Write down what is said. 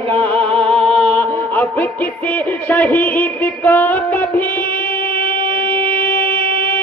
अब किसी शहीद को कभी।